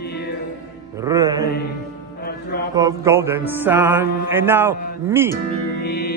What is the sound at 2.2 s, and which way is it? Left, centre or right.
Music, left.